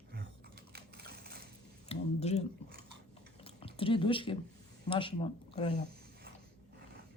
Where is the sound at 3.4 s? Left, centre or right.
Centre.